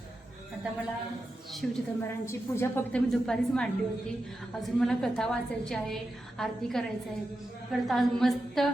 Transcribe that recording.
आता मला शिवचिदंबरांची पूजा फक्त मी दुपारीच मांडली होती. अजून मला कथा वाचायची आहे, आरती करायची आहे. परत आज मस्त.